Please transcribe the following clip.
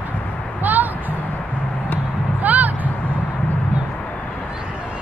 Coach! Coach!